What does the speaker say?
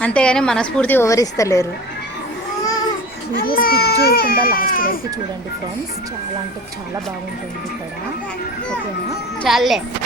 అంతేగాని మనస్ఫూర్తిగా ఎవరిస్తలేరు. Video skip చేయకుండా లాస్ట్ వరకు చూడండి ఫ్రెండ్స్. చాలా అంటే చాలా బాగుంటుంది ఇక్కడ, ఓకేనా? చాలే.